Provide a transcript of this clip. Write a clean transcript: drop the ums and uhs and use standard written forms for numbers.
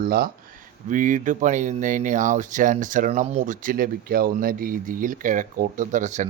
വീട് പണിയുന്നതിന് ആവശ്യാനുസരണം മുറിച്ച് ലഭിക്കാവുന്ന രീതിയിൽ കിഴക്കോട്ട് ദർശനം.